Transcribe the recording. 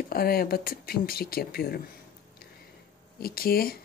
Araya batıp pimpirik yapıyorum. 2.